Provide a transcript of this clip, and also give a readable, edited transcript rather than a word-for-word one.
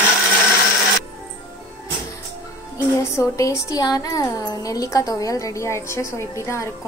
இங்கே ஸோ டேஸ்டியான நெல்லிக்காய் துவையல் ரெடி ஆயிடுச்சு. ஸோ இப்படி தான் இருக்கும்.